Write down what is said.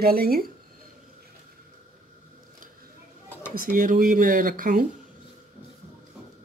डालेंगे। जैसे ये रुई मैं रखा हूँ।